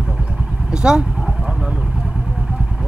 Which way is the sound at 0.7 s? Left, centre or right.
Centre.